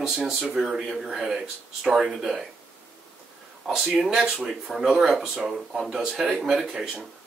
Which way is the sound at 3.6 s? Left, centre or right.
Centre.